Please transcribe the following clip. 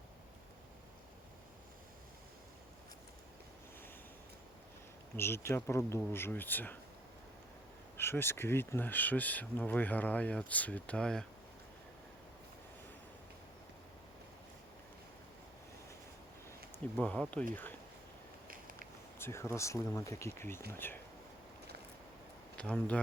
Життя продовжується. Щось квітне, щось вигорає, відцвітає. І багато їх, цих рослинок, які квітнуть. Там далі.